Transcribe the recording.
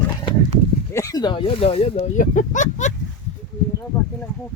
Doyo, doyo, doyo.